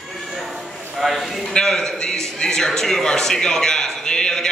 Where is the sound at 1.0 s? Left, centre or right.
Centre.